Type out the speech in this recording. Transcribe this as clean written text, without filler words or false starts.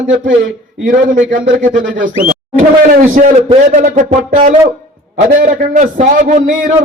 అని చెప్పి ఈ రోజు మీకు అందరికీ తెలియజేస్తున్నా. ముఖ్యమైన విషయాలు పేదలకు పట్టాలు, అదే రకంగా సాగు నీరు.